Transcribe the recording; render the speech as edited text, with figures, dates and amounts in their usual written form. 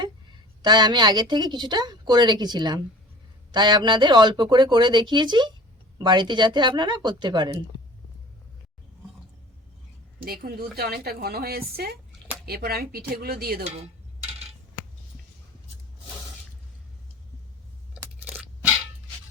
তাই আমি আগে থেকে কিছুটা করে রেখেছিলাম, তাই আপনাদের অল্প করে করে দেখিয়েছি, বাড়িতে যাতে আপনারা করতে পারেন। দেখুন দুধটা অনেকটা ঘন হয়ে এসছে। এরপর আমি পিঠেগুলো দিয়ে দেবো।